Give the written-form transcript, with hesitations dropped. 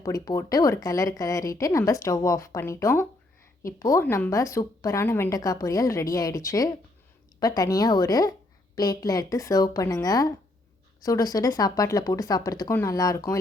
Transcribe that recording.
பொடி போட்டு ஒரு கலர் கலரிட்டு நம்ம ஸ்டவ் ஆஃப் பண்ணிட்டோம். இப்போது நம்ம சூப்பரான வெண்டைக்காய் பொரியல் ரெடி ஆகிடுச்சு. இப்போ தனியாக ஒரு பிளேட்டில் எடுத்து சர்வ் பண்ணுங்கள். சுட சுட சாப்பாட்டில் போட்டு சாப்பிட்றதுக்கும் நல்லாயிருக்கும்.